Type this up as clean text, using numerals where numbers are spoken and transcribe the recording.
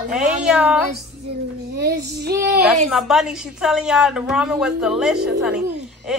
Hey, y'all. That's my bunny. She telling y'all the ramen was delicious, honey. It